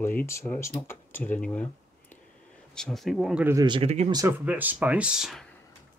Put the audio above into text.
Lead, so that's not connected anywhere. So I think what I'm going to do is I'm going to give myself a bit of space.